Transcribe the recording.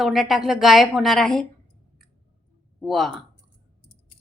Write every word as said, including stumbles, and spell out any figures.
तोंडात टाकलं गायब होणार आहे. वा.